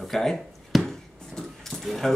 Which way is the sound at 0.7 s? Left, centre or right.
Centre.